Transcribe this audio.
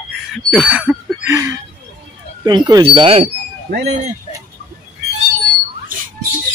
तुमको भेजना है? नहीं नहीं नहीं।